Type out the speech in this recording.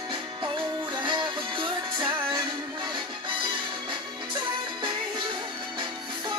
Oh, to have a good time. Take me.